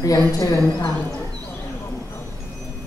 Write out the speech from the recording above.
เรียนเชิญค่ะ